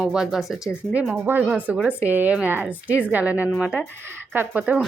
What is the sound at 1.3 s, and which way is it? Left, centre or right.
A woman's voice, right.